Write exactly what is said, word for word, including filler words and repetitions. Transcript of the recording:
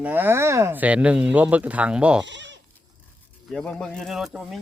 นะ แสนหนึ่งรวมเบิดกระถังบ่ เดี๋ยวเบิ่งเบิ่งอยู่ในรถจะมี